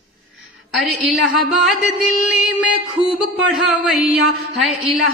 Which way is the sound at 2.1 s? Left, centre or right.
Left.